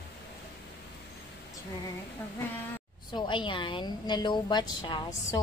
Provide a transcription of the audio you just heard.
Turn around. So, ayan, nalobat siya. So,